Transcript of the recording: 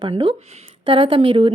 పండు. తర్వాత మీరు